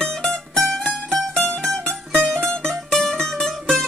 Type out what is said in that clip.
(no speech)